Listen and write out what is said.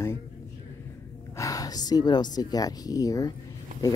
See what else they got here. They